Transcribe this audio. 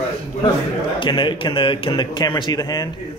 Can the camera see the hand?